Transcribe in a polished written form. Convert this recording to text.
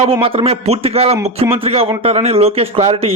మాత్రమే పూర్తికాలం ముఖ్యమంత్రిగా ఉంటారని లోకేష్ క్లారిటీ.